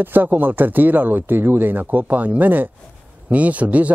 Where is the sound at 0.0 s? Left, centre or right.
Right.